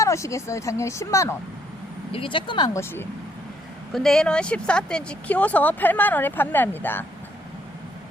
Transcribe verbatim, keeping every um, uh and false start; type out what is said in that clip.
원씩 했어요. 작년에 십만 원. 이렇게 쬐끄만 것이. 근데 얘는 십사 센티미터 키워서 팔만 원에 판매합니다.